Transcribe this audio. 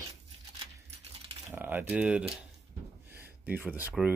I did, these were the screws.